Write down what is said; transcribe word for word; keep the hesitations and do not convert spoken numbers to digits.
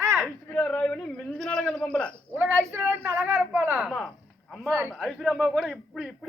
ஐஸ்வர்யா ராய் வந்து மிஞ்சினாலுங்க அந்த பொம்பளை. உலக ஐஸ்வர்யா அழகா இருப்பாளா? அம்மா அம்மா ஐஸ்வர்யா அம்மா கூட இப்படி இப்படி.